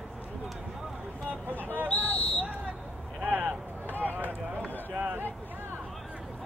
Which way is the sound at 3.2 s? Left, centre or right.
Right.